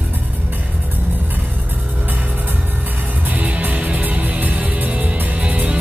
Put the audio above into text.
(no speech)